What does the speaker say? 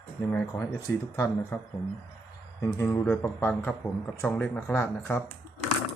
ยังไงขอให้ FC ทุกท่านนะครับผม เฮงๆรวยๆปังๆครับผมกับช่องเลขนาคราชนะครับ